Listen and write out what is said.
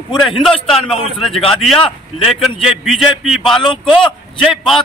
पूरे हिंदुस्तान में उसने जगा दिया। लेकिन ये बीजेपी वालों को ये बात।